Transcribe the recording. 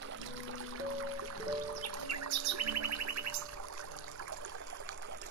(no speech)